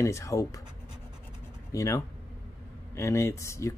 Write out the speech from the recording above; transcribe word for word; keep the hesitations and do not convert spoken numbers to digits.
Is hope, you know? And it's, you.